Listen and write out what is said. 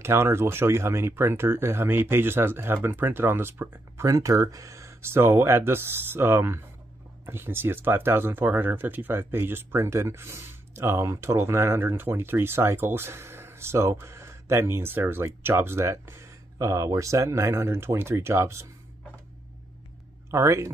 Counters will show you how many pages have been printed on this printer. So at this, you can see it's 5,455 pages printed, total of 923 cycles. So that means there's like jobs that were sent, 923 jobs. All right,